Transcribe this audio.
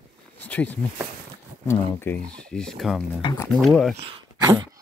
He's chasing me. Oh, okay, he's calm now. What?